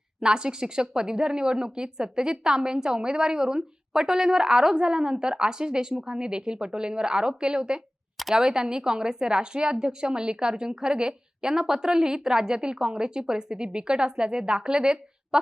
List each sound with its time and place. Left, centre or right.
0.2 s a woman's voice: right